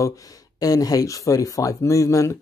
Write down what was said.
NH35 movement.